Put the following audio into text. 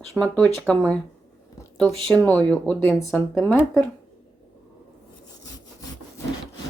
Шматочками товщиною 1 см.